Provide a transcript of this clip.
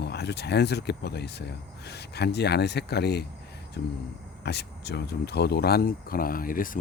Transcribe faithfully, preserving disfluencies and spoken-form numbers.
아주 자연스럽게 뻗어 있어요. 단지 안에 색깔이 좀 아쉽죠. 좀 더 노란거나 이랬으면.